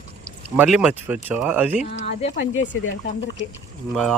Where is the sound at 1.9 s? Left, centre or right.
Left.